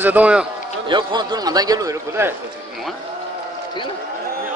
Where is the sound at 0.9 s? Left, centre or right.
Centre.